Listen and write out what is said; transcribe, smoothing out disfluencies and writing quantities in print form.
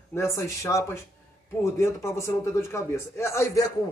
Nessas chapas por dentro para você não ter dor de cabeça. A Iveco